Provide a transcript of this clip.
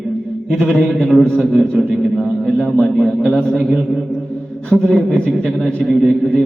ഇതുവരെ ഞങ്ങളോട് സഹകരിച്ചുകൊണ്ടിരിക്കുന്ന എല്ലാ മാന്യ കലാസ്നേഹികൾക്കും ശ്രുതിലയം മ്യൂസിക് ചങ്ങനാശ്ശേരിയുടെ ഹൃദയ.